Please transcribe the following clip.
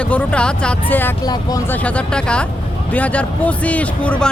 গরুটা চাচ্ছে 1,50,000 টাকা। 2025 কুরবানি।